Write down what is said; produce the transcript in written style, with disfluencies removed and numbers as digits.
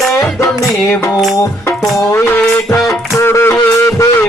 లేదు నీవు పోయేటప్పుడు ఏది.